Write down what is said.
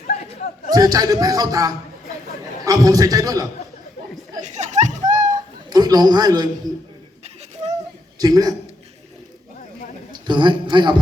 เสียใจหรือแป้งเข้าตา ผมเสียใจด้วยเหรอ อุ๊ย ร้องไห้เลย จริงไหมเนี่ย ถึงให้อภัย